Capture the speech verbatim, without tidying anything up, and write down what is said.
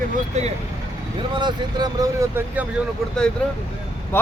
ವ್ಯವಸ್ಥೆಗೆ ನಿರ್ಮಲಾ ಸೀತಾರಾಮನ್ ರವರು ಇವತ್ತು ಅಂಕಿಅಂಶವನ್ನು ಕೊಡ್ತಾ ಇದ್ರು.